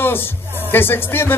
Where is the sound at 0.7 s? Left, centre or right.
Left.